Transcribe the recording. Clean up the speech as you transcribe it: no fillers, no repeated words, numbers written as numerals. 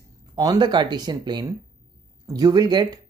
On the Cartesian plane, you will get